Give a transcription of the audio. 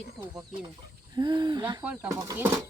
กิน ผู้บ่กิน ผู้ลางคนก็บ่กิน